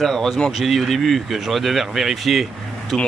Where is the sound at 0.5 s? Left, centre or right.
Centre.